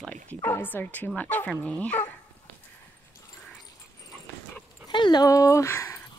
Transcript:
Like, you guys are too much for me. Hello.